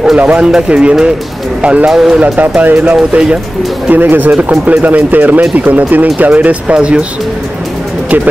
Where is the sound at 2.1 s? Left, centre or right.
Right.